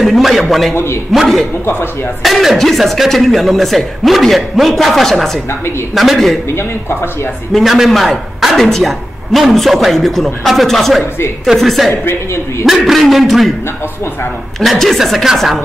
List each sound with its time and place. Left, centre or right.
0.0 s speech: centre
7.5 s speech: centre
11.9 s a woman's voice: left
12.6 s speech: centre
14.6 s speech: centre